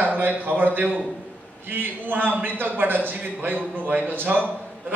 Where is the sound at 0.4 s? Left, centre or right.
Right.